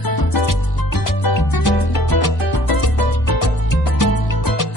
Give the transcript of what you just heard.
(no speech)